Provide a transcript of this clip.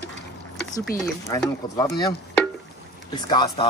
Supi. Nur kurz warten hier, bis Gas da.